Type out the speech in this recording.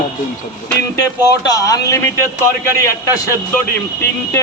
তিনটে পরোটা, আনলিমিটেড তরকারি, একটা সেদ্ধ ডিম, তিনটে।